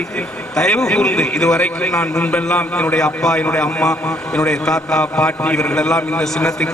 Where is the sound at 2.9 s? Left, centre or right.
Centre.